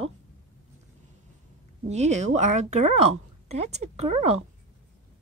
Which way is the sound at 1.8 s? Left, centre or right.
Right.